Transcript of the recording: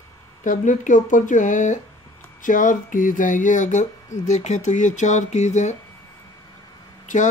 Tablet के ऊपर जो है चार कीज़ हैं, ये अगर देखें तो ये चार कीज़ हैं। चार।